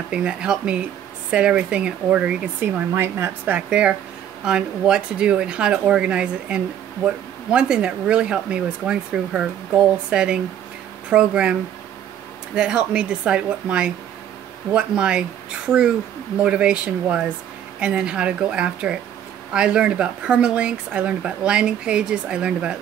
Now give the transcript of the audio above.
That helped me set everything in order. You can see my mind maps back there on what to do and how to organize it. And one thing that really helped me was going through her goal setting program that helped me decide what my true motivation was and then how to go after it. I learned about permalinks. I learned about landing pages. I learned about